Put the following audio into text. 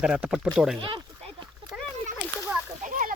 तर आता पटपट तोडायचं.